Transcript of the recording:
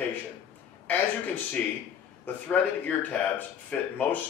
As you can see, the threaded ear tabs fit most